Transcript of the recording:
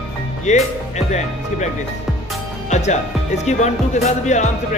ये ऐसे है इसकी प्रैक्टिस। अच्छा, इसकी 1 2 के साथ भी आराम से।